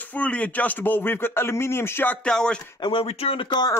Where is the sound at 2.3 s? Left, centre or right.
Centre.